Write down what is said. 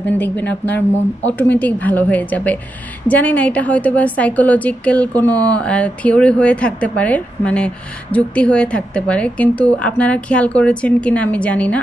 দেখবেন আপনার মন অটোমেটিক ভালো হয়ে যাবে। জানি না, এটা হয়তো বা সাইকোলজিক্যাল কোনো থিওরি হয়ে থাকতে পারে, মানে যুক্তি হয়ে থাকতে পারে, কিন্তু আপনারা খেয়াল করেছেন কিনা আমি জানি না।